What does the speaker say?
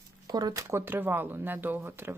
Короткотривалу, не довготривалу.